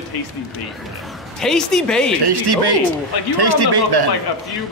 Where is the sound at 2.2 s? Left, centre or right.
Right.